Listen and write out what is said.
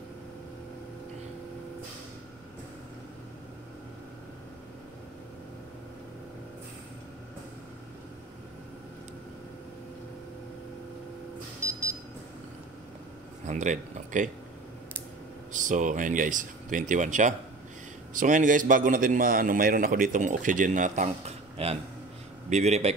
100, okay. So ngayon guys, 21 siya. So ngayon guys, bago natin mayroon ako ditong oxygen na tank. Ayan. Bi-verify.